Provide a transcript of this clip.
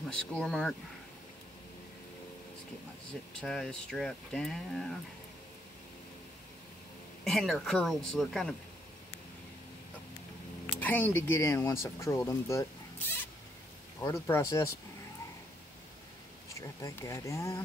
My score mark. Let's get my zip ties strapped down. And they're curled, so they're kind of a pain to get in once I've curled them, but part of the process. Strap that guy down.